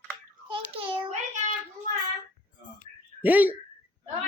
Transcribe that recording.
Thank you. Yay!